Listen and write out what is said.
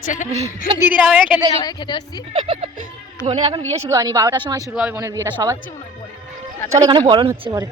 দিদিরা হয়ে খেতে খেতে এসছি। বোনের এখন বিয়ে শুরু হয়নি, 12টার সময় শুরু হবে বোনের বিয়েটা। সবাই চলো, এখানে বরণ হচ্ছে পরে।